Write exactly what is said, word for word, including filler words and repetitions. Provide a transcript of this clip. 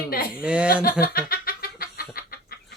แม่น.